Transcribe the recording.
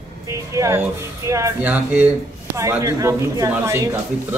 और यहाँ के वादी बबलू कुमार सिंह काफ़ी।